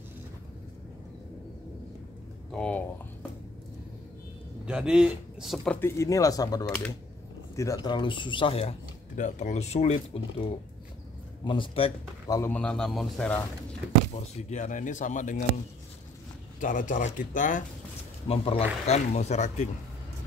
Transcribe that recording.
Tuh. Jadi seperti inilah sahabat Babe. Tidak terlalu susah ya, tidak terlalu sulit untuk menstek lalu menanam Monstera Borsigiana ini sama dengan cara-cara kita memperlakukan Monstera King.